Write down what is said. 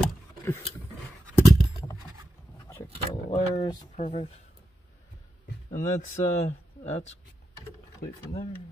Check all the wires, perfect. And that's complete from there.